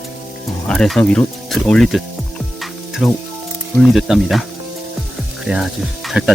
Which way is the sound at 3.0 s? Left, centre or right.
Centre.